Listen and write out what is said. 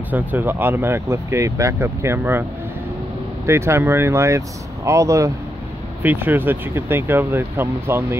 Sensors, automatic liftgate, backup camera, daytime running lights, all the features that you could think of that comes on the